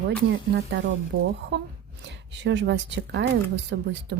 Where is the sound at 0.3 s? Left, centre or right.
Right.